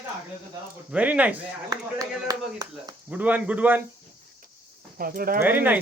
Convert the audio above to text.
Very nice. तिकडे गेल्यावर बघितलं. Good one, good one, very nice.